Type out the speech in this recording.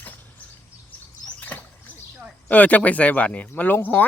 เออจักไปใส่บาดนี่มันลงหอย